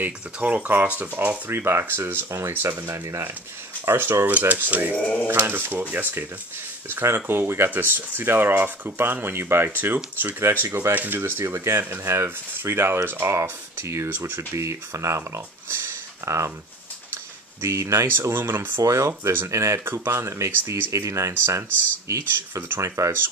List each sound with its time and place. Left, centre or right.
0.0 s speech: right
1.5 s speech: right
2.3 s speech: right
4.3 s speech: right
5.0 s speech: left
5.3 s speech: right
5.7 s speech: right
14.0 s speech: right
17.1 s a sound: right
18.3 s speech: right
18.8 s speech: right
19.8 s speech: right